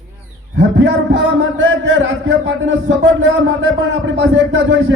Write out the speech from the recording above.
હથિયાર ઉઠાવવા માટે કે રાજકીય પાર્ટીનો સપોર્ટ લેવા માટે પણ આપણી પાસે એકતા જોઈશે.